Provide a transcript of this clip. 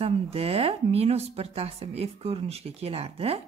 D minus 1 taqsim f ko'rinishga kelardi.